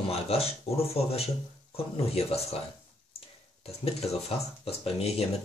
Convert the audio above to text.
Normal wascht, ohne Vorwäsche, kommt nur hier was rein. Das mittlere Fach, was bei mir hier mit